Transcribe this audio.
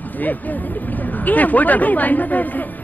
ஏய் போயிட்டாங்க.